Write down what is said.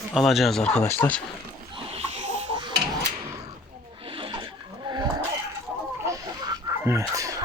Alacağız arkadaşlar. Evet.